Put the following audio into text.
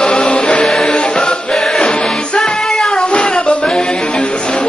Say you're a winner, but man, you're just a